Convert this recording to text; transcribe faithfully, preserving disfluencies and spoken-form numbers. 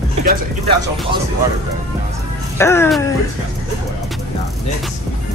You got your, you got your water, bro. Uh. Now next.